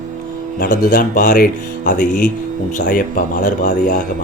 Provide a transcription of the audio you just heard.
நடந்துதான் பாரேன். அதை உன் சாயப்பா மலர் பாதையாக.